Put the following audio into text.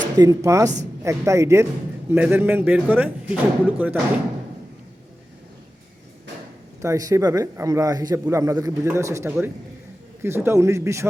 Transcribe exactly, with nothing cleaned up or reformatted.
তিন পাঁচ একটা ইটের মেজারমেন্ট বের করে হিসেবগুলো করে থাকি। তাই সেইভাবে আমরা হিসেবগুলো আপনাদেরকে বুঝে দেওয়ার চেষ্টা করি। কিছুটা উনিশ বিশ।